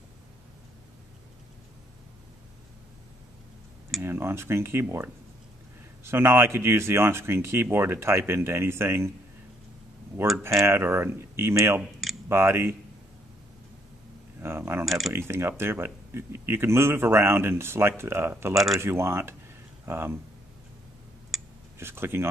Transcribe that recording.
And on-screen keyboard. So now I could use the on-screen keyboard to type into anything, WordPad or an email body. I don't have anything up there, but you can move around and select the letters you want. Just clicking